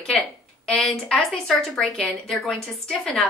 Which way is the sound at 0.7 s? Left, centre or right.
Centre.